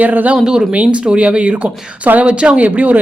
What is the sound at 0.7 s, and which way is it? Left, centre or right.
Speech, right.